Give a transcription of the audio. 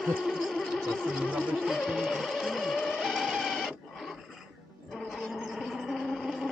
Zase dohrabeš koupění klíčů.